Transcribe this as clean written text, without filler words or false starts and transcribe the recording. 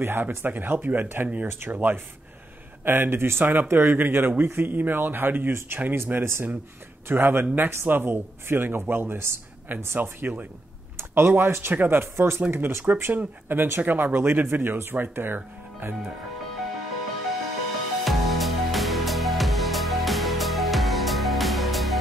Habits that can help you add 10 years to your life. And if you sign up there, you're going to get a weekly email on how to use Chinese medicine to have a next level feeling of wellness and self-healing. Otherwise, check out that first link in the description and then check out my related videos right there and there.